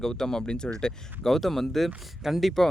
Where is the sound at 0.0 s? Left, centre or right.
Centre.